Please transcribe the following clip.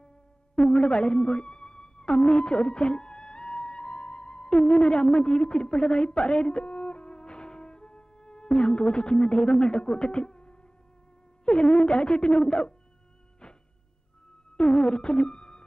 മോള് വളരുമ്പോൾ അമ്മയെ ചോദിച്ചാൽ ഇങ്ങനൊരു അമ്മ ജീവിച്ചിരിപ്പുള്ളതായി പറയരുത്. ഞാൻ പൂജിക്കുന്ന ദൈവങ്ങളുടെ കൂട്ടത്തിൽ എന്നും രാജേട്ടനും ഉണ്ടാവും. ഇനി ഒരിക്കലും.